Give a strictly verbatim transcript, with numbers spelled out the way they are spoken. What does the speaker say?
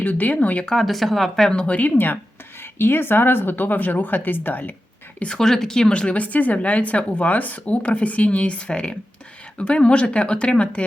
Людину, яка досягла певного рівня і зараз готова вже рухатись далі. І, схоже, такі можливості з'являються у вас у професійній сфері. Ви можете отримати